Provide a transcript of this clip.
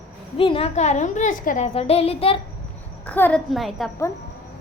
विनाकारण ब्रश करायचा. डेली तर करत नाहीत आपण.